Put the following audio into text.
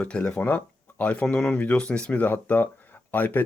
Telefona. iPhone'da onun videosunun ismi de hatta iPad.